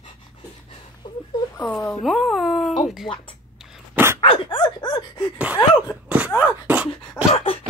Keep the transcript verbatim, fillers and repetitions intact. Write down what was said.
Oh, Mom. Oh, what?